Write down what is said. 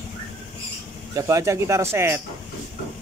Coba aja kita reset.